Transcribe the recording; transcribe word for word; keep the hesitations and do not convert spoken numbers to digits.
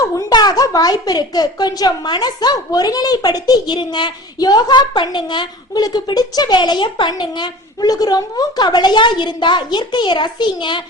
உண்டாக வாய்ப்பு இருக்கு. கொஞ்சம் மனச ஒருநிலைப்படுத்தி இருங்க. யோகா பண்ணுங்க. உங்களுக்கு பிடிச்ச வேலைய பண்ணுங்க. உங்களுக்கு ரொம்பவும் கவலையா இருந்தா இயற்கையை ரசிங்க.